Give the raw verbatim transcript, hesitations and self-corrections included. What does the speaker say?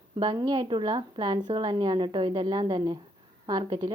ഭംഗിയായിട്ടുള്ള പ്ലാന്റ്സുകൾ തന്നെയാണ് കേട്ടോ ഇതെല്ലാം തന്നെ മാർക്കറ്റിൽ.